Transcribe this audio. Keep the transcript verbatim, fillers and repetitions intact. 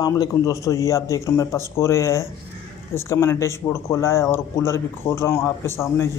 अस्सलाम दोस्तों, ये आप देख रहे हो मेरे पास कोरे है। इसका मैंने डैशबोर्ड खोला है और कूलर भी खोल रहा हूँ आपके सामने।